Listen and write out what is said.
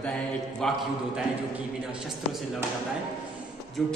है, एक वाक युद्ध होता है जो कि बिना शस्त्रों से लड़ा जाता है, जो।